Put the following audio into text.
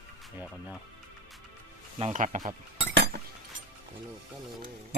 นี่ครับอันนี้ นั่งขัดนะครับ กะโหลกกะโหลก